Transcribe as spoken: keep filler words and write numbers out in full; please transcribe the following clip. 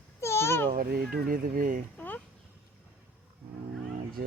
রে বাবা রে, ডুবিয়ে দেবে। উম, যে।